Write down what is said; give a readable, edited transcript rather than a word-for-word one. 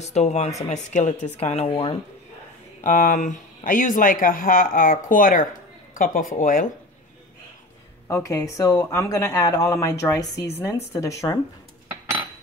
Stove on so my skillet is kind of warm. I use like a quarter cup of oil. Okay, so I'm gonna add all of my dry seasonings to the shrimp.